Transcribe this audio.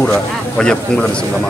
Kwa ajili ya kupunguza misongamano.